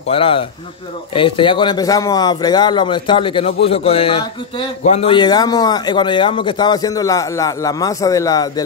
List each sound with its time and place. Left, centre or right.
0.0 s speech: left